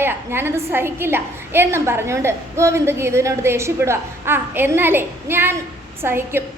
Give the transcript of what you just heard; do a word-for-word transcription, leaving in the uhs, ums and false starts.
ഞാനത് സഹിക്കില്ല എന്നും പറഞ്ഞുകൊണ്ട് ഗോവിന്ദ് ഗീതുവിനോട് ദേഷ്യപ്പെടുക. ആ, എന്നാലേ ഞാൻ സഹിക്കും.